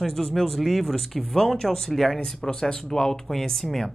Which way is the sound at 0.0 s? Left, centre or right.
Centre.